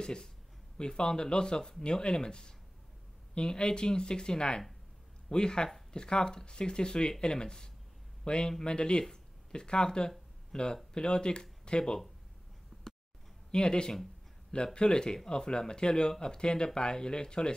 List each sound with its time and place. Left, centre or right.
0.0 s speech: centre
13.5 s speech: left